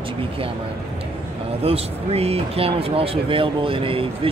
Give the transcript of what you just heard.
RGB camera. Those three cameras are also available in a